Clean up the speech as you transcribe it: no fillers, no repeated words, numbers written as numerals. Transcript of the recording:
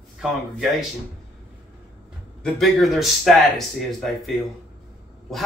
congregation, the bigger their status is, they feel. Well,